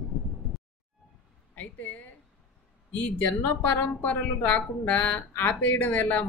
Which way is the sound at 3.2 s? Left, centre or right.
Left.